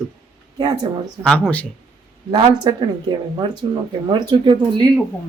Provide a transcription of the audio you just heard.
ક્યાં છે મરચું? આ શું છે? લાલ ચટણી કહેવાય, મરચું નો કે. મરચું કે તું લીલું.